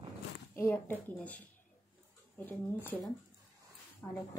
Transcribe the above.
এই একটা কিনেছি, এটা নিয়েছিলাম। আর একটা।